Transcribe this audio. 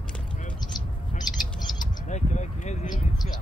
ليك ليك هذه.